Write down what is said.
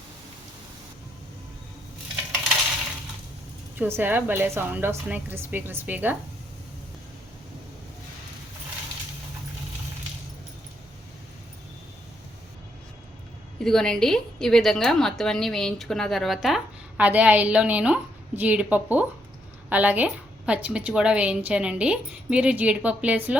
చూసారా, భలే సౌండ్ వస్తున్నాయి క్రిస్పీ క్రిస్పీగా. ఇదిగోనండి, ఈ విధంగా మొత్తం అన్నీ వేయించుకున్న తర్వాత అదే ఆయిల్లో నేను జీడిపప్పు అలాగే పచ్చిమిర్చి కూడా వేయించానండి. మీరు జీడిపప్పు ప్లేస్లో